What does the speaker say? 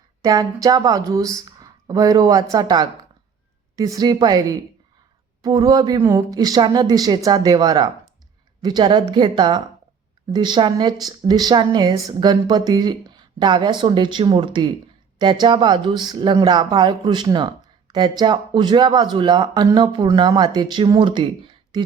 त्यांच्या बाजूस भैरवाचा टाक. तिसरी पायरी, पूर्वाभिमुख ईशान्य दिशेचा देवारा. विचारात घेता ईशान्येस गणपती डाव्या सोंडेची मूर्ती, त्याच्या बाजूस लंगडा बाळकृष्ण, त्याच्या उजव्या बाजूला अन्नपूर्णा मातेची मूर्ती.